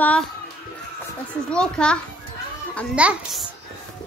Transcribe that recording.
This is Loca, and this.